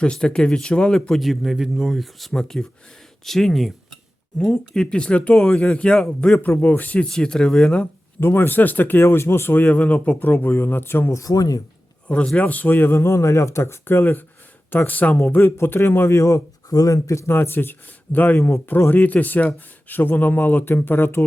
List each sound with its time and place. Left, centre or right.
0.0 s speech: centre
6.6 s speech: left
7.0 s speech: centre
8.2 s speech: left
11.1 s speech: left
12.0 s speech: centre
15.4 s speech: left
16.1 s speech: left
17.3 s speech: left